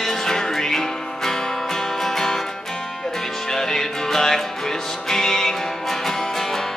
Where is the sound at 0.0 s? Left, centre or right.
Centre.